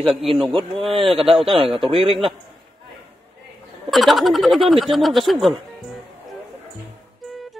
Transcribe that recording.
Lag inom gud, kadaot na nga turiring na. Pati dahon di na gamit yan, murag gasugal.